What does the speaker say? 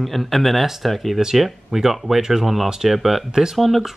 An M&S turkey this year. We got Waitrose one last year, but this one looks